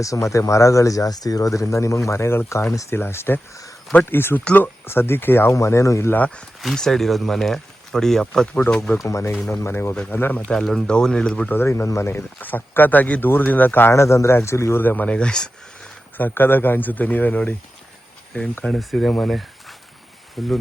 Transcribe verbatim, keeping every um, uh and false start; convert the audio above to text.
ಮತ್ತು ಮರಗಳು ಜಾಸ್ತಿ ಇರೋದ್ರಿಂದ ನಿಮಗೆ ಮನೆಗಳು ಕಾಣಿಸ್ತಿಲ್ಲ ಅಷ್ಟೇ. ಬಟ್ ಈ ಸುತ್ತಲೂ ಸದ್ಯಕ್ಕೆ ಯಾವ ಮನೆನೂ ಇಲ್ಲ. ಈ ಸೈಡ್ ಇರೋದು ಮನೆ ನೋಡಿ. ಎಪ್ಪತ್ಬಿಟ್ಟು ಹೋಗ್ಬೇಕು ಮನೆಗೆ, ಇನ್ನೊಂದು ಮನೆಗೆ ಹೋಗ್ಬೇಕಂದ್ರೆ. ಮತ್ತೆ ಅಲ್ಲೊಂದು ಡೌನ್ ಇಳಿದ್ಬಿಟ್ಟು ಹೋದ್ರೆ ಇನ್ನೊಂದು ಮನೆ ಇದೆ. ಸಖತ್ತಾಗಿ ದೂರದಿಂದ ಕಾಣೋದಂದ್ರೆ ಆ್ಯಕ್ಚುಲಿ ಇವ್ರದೇ ಮನೆ ಗೈಸ್. ಸಖತ್ತಾಗಿ ಕಾಣಿಸುತ್ತೆ. ನೀವೇ ನೋಡಿ ಹೆಂಗೆ ಕಾಣಿಸ್ತಿದೆ ಮನೆ ಫುಲ್ಲು.